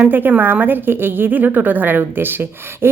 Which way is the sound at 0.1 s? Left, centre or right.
Right.